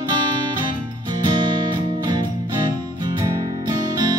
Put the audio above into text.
(no speech)